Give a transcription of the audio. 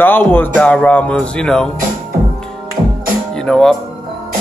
Star Wars dioramas, you know, up.